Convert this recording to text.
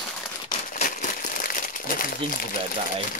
This is gingerbread, that is.